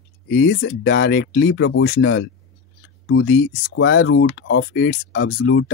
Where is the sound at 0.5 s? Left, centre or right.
Left.